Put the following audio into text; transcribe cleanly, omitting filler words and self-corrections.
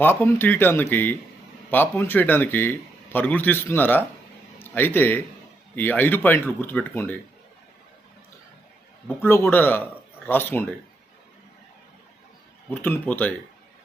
పాపం తీయటానికి, పాపం చేయడానికి పరుగులు తీస్తున్నారా? అయితే ఈ 5 పాయింట్లు గుర్తుపెట్టుకోండి. బుక్లో కూడా రాసుకోండి, గుర్తుండిపోతాయి.